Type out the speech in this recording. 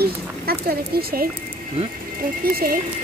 আচ্ছা, এটা কি সেই? এটা কি সেই?